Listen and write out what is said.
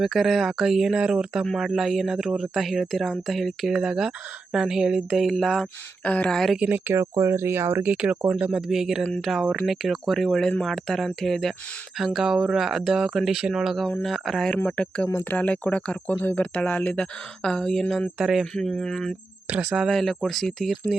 ಬೇಕಾದ್ರೆ ಅಕ್ಕ ಏನಾರು ವ್ರತ ಮಾಡಲಾ, ಏನಾದರೂ ವ್ರತ ಹೇಳ್ತೀರಾ ಅಂತ ಹೇಳಿ ಕೇಳಿದಾಗ ನಾನು ಹೇಳಿದ್ದೆ, ಇಲ್ಲ ರಾಯರಿಗೇ ಕೇಳ್ಕೊಳ್ಳಿರಿ, ಅವ್ರಿಗೆ ಕೇಳ್ಕೊಂಡು ಮದ್ವೆ ಆಗಿರಂದ್ರೆ ಅವ್ರನ್ನೇ ಕೇಳ್ಕೊರಿ, ಒಳ್ಳೇದು ಮಾಡ್ತಾರೆ ಅಂತ ಹೇಳಿದೆ. ಹಂಗೆ ಅವ್ರು ಅದು ಕಂಡೀಷನ್ ಒಳಗೆ ಅವನ್ನ ರಾಯರ ಮಠಕ್ಕೆ ಮಂತ್ರಾಲಯ ಕೂಡ ಕರ್ಕೊಂಡು ಹೋಗಿ ಬರ್ತಾಳೆ. ಅಲ್ಲಿದು ಏನಂತಾರೆ ಪ್ರಸಾದ ಎಲ್ಲ ಕೊಡಿಸಿ ತೀರ್ಥ.